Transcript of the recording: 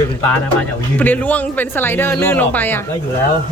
เป็นปลานะมาจะเอายืน เดี๋ยวล่วงเป็นสไลเดอร์ลื่นลงไปอ่ะ ได้อยู่แล้ว